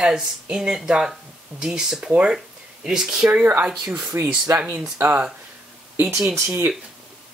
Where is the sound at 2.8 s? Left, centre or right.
Centre.